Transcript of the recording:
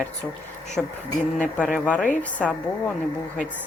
Щоб він не переварився або не був геть.